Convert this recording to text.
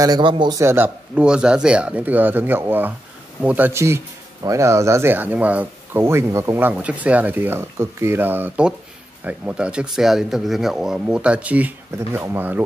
Lên các bác mẫu xe đạp đua giá rẻ đến từ thương hiệu Motachy. Nói là giá rẻ nhưng mà cấu hình và công năng của chiếc xe này thì cực kỳ là tốt. Đấy, một chiếc xe đến từ thương hiệu Motachy, cái thương hiệu mà lộ.